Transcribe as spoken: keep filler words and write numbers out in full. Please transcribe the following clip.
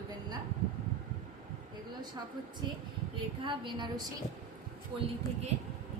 না। এগুলো সব হচ্ছে রেখা বেনারসি পল্লী থেকে।